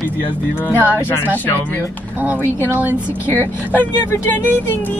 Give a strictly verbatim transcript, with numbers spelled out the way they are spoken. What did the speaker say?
P T S D, bro? No, I was just messing with you. Oh, were you getting all insecure? I've never done anything to